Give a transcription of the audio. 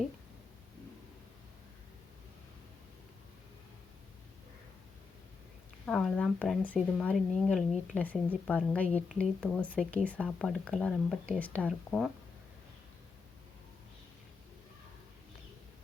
அவ்வளோதான் ஃப்ரெண்ட்ஸ். இது மாதிரி நீங்கள் வீட்டில் செஞ்சு பாருங்கள். இட்லி தோசைக்கு சாப்பாடுக்கெல்லாம் ரொம்ப டேஸ்ட்டாக இருக்கும்.